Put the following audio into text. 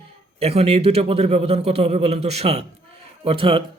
এখন এই দুটো পদের ব্যবধান কত হবে বলেন তো? 7। অর্থাৎ